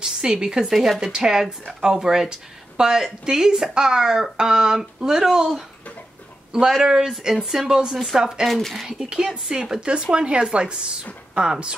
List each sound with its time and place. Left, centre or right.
0.0 s a woman's voice: centre
0.7 s speech: centre
6.8 s speech: centre
8.5 s speech: centre
8.8 s speech: centre